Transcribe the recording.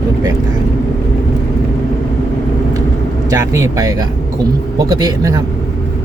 รถแปลงทาง จากนี้ไปก็ขุมปกตินะครับ